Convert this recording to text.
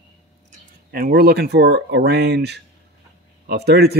And we're looking for a range of 32